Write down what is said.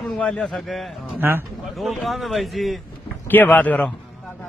बनवा लिया सके। हाँ। दो काम है भाई जी। क्या बात करो?